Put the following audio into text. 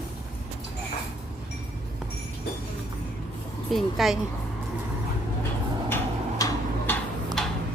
ปิ้งไก่